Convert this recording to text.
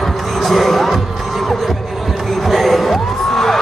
DJ, put the record on the replay.